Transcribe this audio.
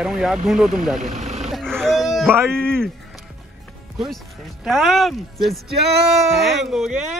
रहा हूँ यार, ढूंढो तुम जाके। भाई खुश सिस्टम हैंग हो गया।